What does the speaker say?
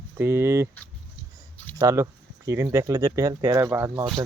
ती चालू फिरीन देख लेजे पहल, तेरे बाद में होते।